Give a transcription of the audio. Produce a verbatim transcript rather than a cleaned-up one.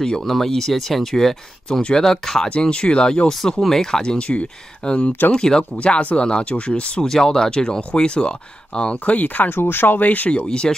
有那么一些欠缺，总觉得卡进去了，又似乎没卡进去。嗯，整体的骨架色呢，就是塑胶的这种灰色，嗯，可以看出稍微是有一些。